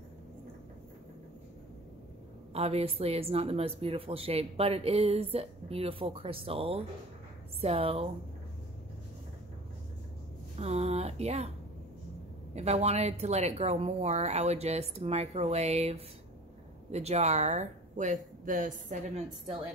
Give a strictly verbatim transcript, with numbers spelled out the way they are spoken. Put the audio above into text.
Obviously, it's not the most beautiful shape, but it is beautiful crystal. So, uh, yeah. If I wanted to let it grow more, I would just microwave the jar with the sediment still in.